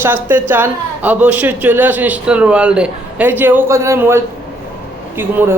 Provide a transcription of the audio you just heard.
সাজতে চান অবশ্যই চলে আসেন স্টার ওয়ার্ল্ডে। এই যে ও কদিন মোবাইল কি মোরে।